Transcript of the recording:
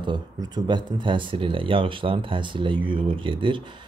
Rütubətin təsiri ilə, yağışların təsiri ilə yuyulur gedir.